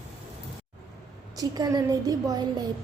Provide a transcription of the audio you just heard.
Chicken అనేది boiled.